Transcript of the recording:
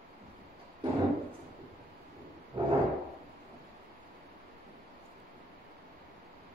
(no speech)